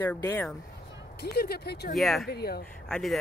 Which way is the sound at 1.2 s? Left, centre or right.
Left.